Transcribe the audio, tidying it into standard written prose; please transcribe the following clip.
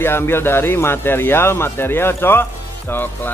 Diambil dari material-material coklat.